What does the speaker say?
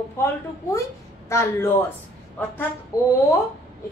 ফলটুকুই তার লস, অর্থাৎ ও।